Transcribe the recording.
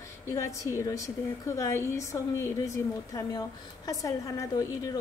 이같이 이르시되 그가 이 성에 이르지 못하며 화살 하나도 이리로.